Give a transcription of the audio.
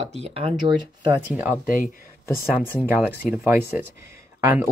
The Android 13 update for Samsung Galaxy devices, and